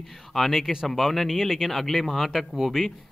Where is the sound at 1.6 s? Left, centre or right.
Centre.